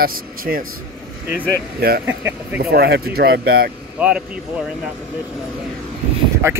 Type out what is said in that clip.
Last chance. Is it? Yeah. Before I have to drive back. A lot of people are in that position, I think. I